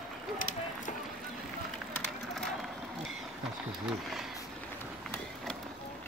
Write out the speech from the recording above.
That's good.